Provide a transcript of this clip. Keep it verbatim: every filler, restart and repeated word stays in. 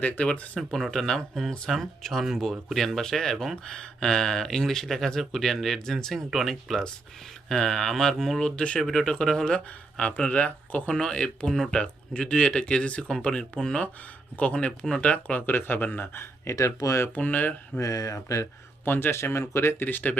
দেখতে পাচ্ছেন পণ্যটার নাম হুংসাম ছনবো কোরিয়ান ভাষায় এবং ইংলিশে লেখা আছে Korean red ginseng tonic plus. আমার মূল উদ্দেশ্য ভিডিওটা করা হলো, আপনারা কখনো এই পণ্যটা, যদিও এটা কেজিসি কোম্পানির পণ্য, কখনো এই পণ্যটা ক্রয় করে খাবেন না। এটার পণ্যের আপনার পঞ্চাশ এম এল করে তিরিশটা।